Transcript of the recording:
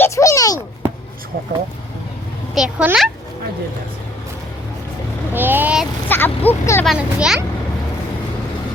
কিছুই নাই। ছোট। দেখো না। এ চাবুক বানাচ্ছি।